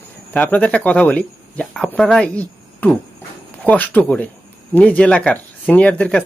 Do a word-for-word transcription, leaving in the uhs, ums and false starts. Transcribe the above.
তা আপনাদের একটা কথা বলি যে আপনারা একটু কষ্ট করে নিজ এলাকার সিনিয়রদের কাছ।